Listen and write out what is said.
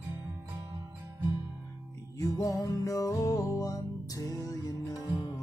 You won't know until you know.